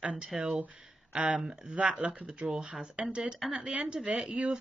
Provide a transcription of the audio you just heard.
until that luck of the draw has ended, and at the end of it you have